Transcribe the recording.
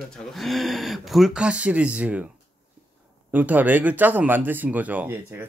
작업실입니다. 볼카 시리즈. 이거 다 rack을 짜서 만드신 거죠? 예, 제가.